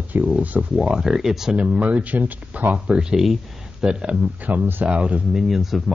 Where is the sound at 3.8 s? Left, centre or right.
Right.